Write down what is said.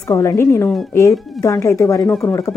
చేసుకోవాలండి. నేను ఏ దాంట్లో అయితే వరి నూకను ఉడక